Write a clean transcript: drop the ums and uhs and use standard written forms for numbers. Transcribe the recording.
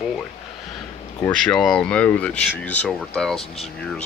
Boy. Of course, y'all all know that she's over thousands of years